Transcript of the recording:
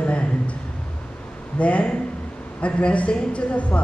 Land. Then, addressing to the